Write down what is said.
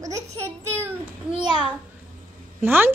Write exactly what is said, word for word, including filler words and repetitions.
Bu da kedi miyav. Hangi?